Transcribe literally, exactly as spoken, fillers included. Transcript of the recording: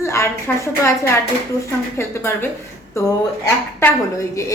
আর শাশ্বত আছে, আর একটু ওর সঙ্গে খেলতে পারবে। তো একটা হলো এই যে।